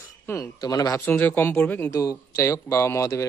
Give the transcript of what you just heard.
তো মানে ভাবছিলাম যে কম পড়বে, কিন্তু যাই হোক বাবা মহাদেবের।